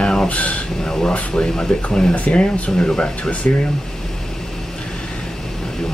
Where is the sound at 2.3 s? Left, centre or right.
Left.